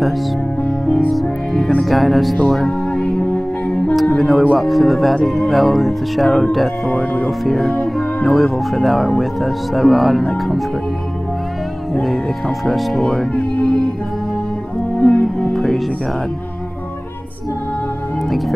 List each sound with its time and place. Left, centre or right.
0.7 s music: centre
1.8 s speech: centre
2.3 s music: centre
3.3 s music: centre
3.9 s music: centre
4.6 s speech: centre
6.9 s speech: left
7.2 s speech: centre
11.9 s speech: centre
15.0 s music: centre